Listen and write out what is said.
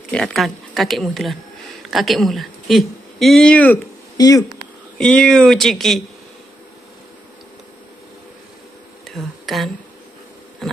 Lihat kakekmu tuh lah. Kakekmu lah. Ih, iyu, iyu, iyu, Ciki. Tuh kan. Anak.